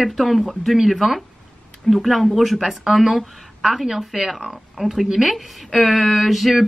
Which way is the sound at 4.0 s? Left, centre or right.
Centre.